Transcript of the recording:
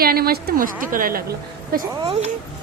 आणि मस्त मस्ती करायला लागला. कशी?